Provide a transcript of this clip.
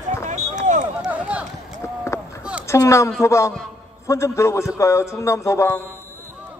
충남 소방 손 좀 들어보실까요? 충남 소방.